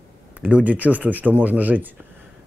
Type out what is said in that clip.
Люди чувствуют, что можно жить.